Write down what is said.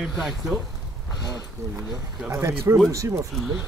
Même temps que ça. Attends un petit peu, moi aussi, m'a filmé.